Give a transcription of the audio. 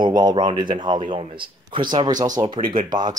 More well-rounded than Holly Holm is. Cris Cyborg's also a pretty good boxer.